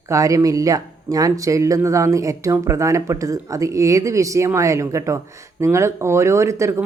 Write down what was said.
കാര്യമില്ല. ഞാൻ ചൊല്ലുന്നതാണ് ഏറ്റവും പ്രധാനപ്പെട്ടത്. അത് ഏത് വിഷയമായാലും കേട്ടോ. നിങ്ങൾ ഓരോരുത്തർക്കും.